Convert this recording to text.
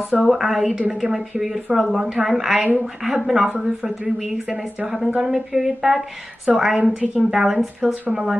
So I didn't get my period for a long time. I have been off of it for 3 weeks and I still haven't gotten my period back. So I am taking balance pills from Alani.